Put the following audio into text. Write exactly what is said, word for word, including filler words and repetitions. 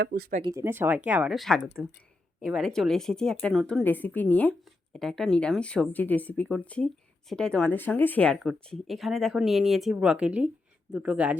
পুষ্পা কিচেনে সবাইকে আবারও স্বাগত। এবারে চলে এসেছি একটা নতুন রেসিপি নিয়ে। এটা একটা নিরামিষ সবজির রেসিপি করছি, সেটাই তোমাদের সঙ্গে শেয়ার করছি। এখানে দেখো নিয়ে নিয়েছি ব্রকলি, দুটো গাজর।